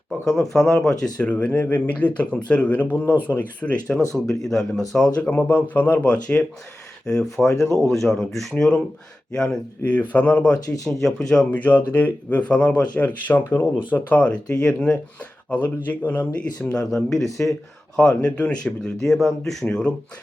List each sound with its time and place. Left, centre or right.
0.5 s speech: centre
1.2 s speech: centre
2.8 s speech: left
3.1 s speech: right
3.3 s speech: centre
13.4 s speech: left
13.9 s speech: centre
17.1 s speech: centre